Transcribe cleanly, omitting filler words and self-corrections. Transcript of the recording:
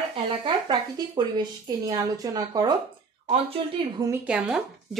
এলাকার প্রাকৃতিক পরিবেশকে নিয়ে আলোচনা করো। অঞ্চলটির ভূমি কেমন?